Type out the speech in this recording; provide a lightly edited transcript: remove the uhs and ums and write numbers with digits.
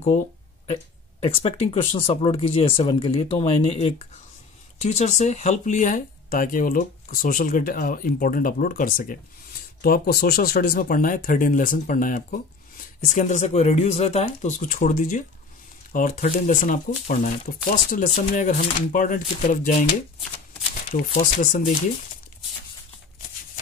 को expecting questions upload कीजिए SA1 के लिए। तो मैंने एक टीचर से हेल्प लिया है ताकि वो लोग सोशल के इम्पोर्टेंट अपलोड कर सके। तो आपको सोशल स्टडीज़ में पढ़ना है, 13 लेसन पढ़ना है आपको। इसके अंदर से कोई रिड्यूस रहता है तो उसको छोड़ दीजिए और 13 लेसन आपको पढ़ना है। तो फर्स्ट लेसन में अगर हम इम्पोर्टेंट की तरफ जाएंगे तो फर्स्ट लेसन देखिए।